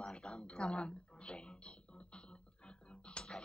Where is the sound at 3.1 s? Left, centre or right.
Left.